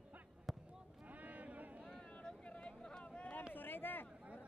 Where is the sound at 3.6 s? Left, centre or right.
Left.